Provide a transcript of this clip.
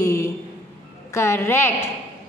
Correct.